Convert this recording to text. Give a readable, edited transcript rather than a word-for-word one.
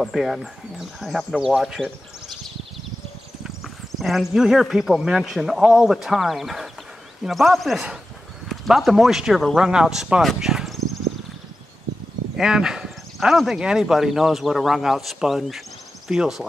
A bin, and I happen to watch it. And you hear people mention all the time, you know, about the moisture of a wrung out sponge. And I don't think anybody knows what a wrung out sponge feels like.